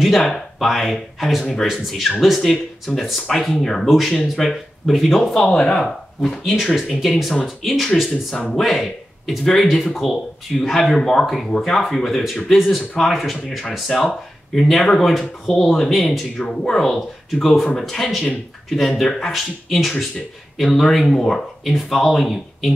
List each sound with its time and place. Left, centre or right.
0.2 s speech: centre
5.5 s speech: centre
6.4 s speech: centre
16.1 s speech: centre